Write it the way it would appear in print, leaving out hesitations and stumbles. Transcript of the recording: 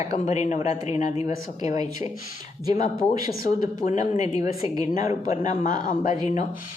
શાકંભરી નવરાત્રિના દિવસો કહેવાય છે, જેમાં પોષ સુદ પૂનમને દિવસે ગિરનાર ઉપરના મા અંબાજીનો.